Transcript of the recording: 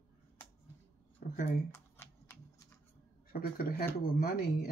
Okay. Something could have happened with money.